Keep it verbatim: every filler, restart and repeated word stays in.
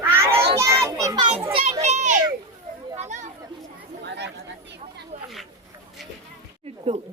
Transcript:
ఆరోగ్యాన్ని పంచండి.